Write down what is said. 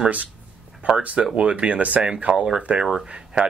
Parts that would be in the same color if they had